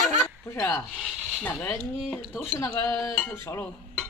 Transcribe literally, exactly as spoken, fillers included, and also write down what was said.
不是，那个你都是那个都烧了。